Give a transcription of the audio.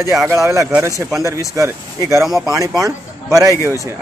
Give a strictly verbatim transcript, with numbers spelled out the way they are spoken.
જે આગળ આવેલા ઘર છે, પંદર વીસ ઘર, એ ઘરોમાં પાણી પણ ભરાઈ ગયું છે.